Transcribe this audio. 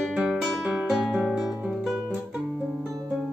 (no speech)